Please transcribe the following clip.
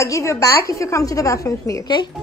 I give you back if you come to the bathroom with me, okay?